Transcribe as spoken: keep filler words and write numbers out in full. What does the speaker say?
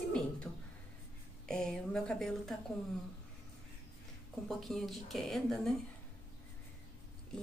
É, o meu cabelo tá com, com um pouquinho de queda, né?